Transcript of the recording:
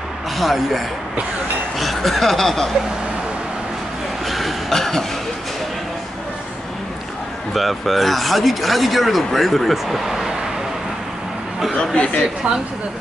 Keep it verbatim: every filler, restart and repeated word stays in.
Ah, yeah. That face. Ah, how do you how do you get rid of brain freeze? Rub your head. Tongue to the.